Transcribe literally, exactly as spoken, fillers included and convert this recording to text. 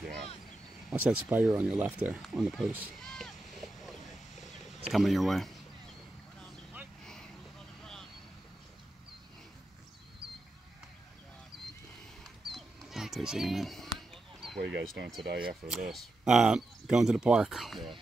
Yeah. What's that spider on your left there on the post? It's coming your way. Dante's aiming. What are you guys doing today after this? Uh, going to the park. Yeah.